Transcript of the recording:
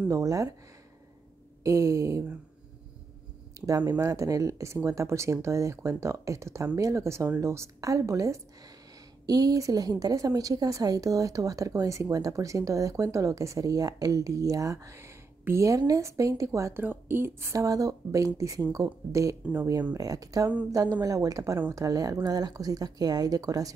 Dólar. También van a tener el 50% de descuento estos también, lo que son los árboles. Y si les interesa, mis chicas, ahí todo esto va a estar con el 50% de descuento, lo que sería el día viernes 24 y sábado 25 de noviembre. Aquí están dándome la vuelta para mostrarles algunas de las cositas que hay, decoración.